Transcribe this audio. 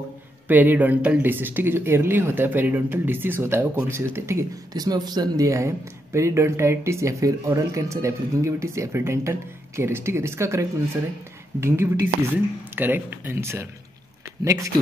Periodontal disease. ठीक है, जो अर्ली होता है पेरिडोंटल डिसीज होता है वो कौन सी होती है। ठीक है, तो इसमें ऑप्शन दिया है पेरिडोंटाइटिस या फिर ओरल कैंसर या फिर गिंगिविटिस या फिर डेंटल कैरिस। ठीक है, इसका करेक्ट आंसर है gingivitis is correct answer. Next.